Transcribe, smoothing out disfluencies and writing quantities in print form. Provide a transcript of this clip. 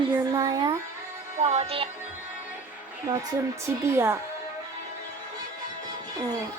유나야? 너 어디야? 나 지금 집이야. 어.